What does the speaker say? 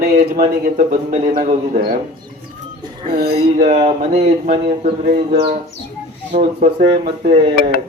ಮನೆ ಯಜಮಾನಿಗೆ ಅಂತ ಬಂದ್ಮೇಲೆ ಏನಾಗೋಗಿದೆ, ಈಗ ಮನೆ ಯಜಮಾನಿ ಅಂತಂದ್ರೆ ಈಗ ಒಂದು ಸೊಸೆ ಮತ್ತೆ.